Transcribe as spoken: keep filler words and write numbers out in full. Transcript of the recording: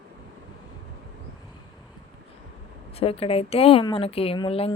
So ఇక్కడైతే మనకి ముల్లంగి.